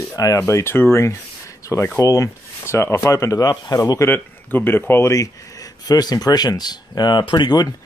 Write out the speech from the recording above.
ARB Touring, that's what they call them. So I've opened it up, had a look at it, good bit of quality. First impressions, pretty good.